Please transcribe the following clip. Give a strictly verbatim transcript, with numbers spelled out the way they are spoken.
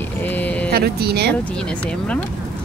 E Carotine. Carotine sembrano.